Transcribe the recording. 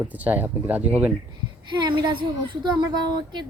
করতে চায়, আপনি কি রাজি হবেন? হ্যাঁ, আমি রাজি হবো, শুধু আমার বাবা মাকে।